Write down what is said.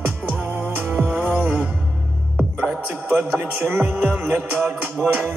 Братик, подлечи меня, мне так больно.